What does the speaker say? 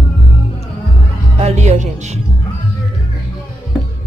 Ali, ó, gente.